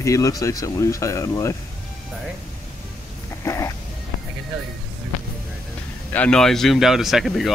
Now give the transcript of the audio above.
He looks like someone who's high on life. Sorry? I can tell you're just zooming in right now. I know, I zoomed out a second ago.